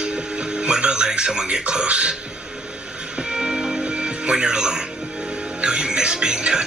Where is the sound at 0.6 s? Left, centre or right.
Right.